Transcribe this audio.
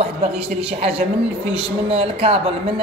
واحد باغي يشري شي حاجة من ال fiche، من الكابل، من.